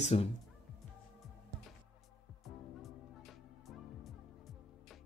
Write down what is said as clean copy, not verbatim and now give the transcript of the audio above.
Soon.